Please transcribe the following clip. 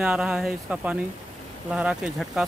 आ रहा है इसका पानी लहरा के झटका।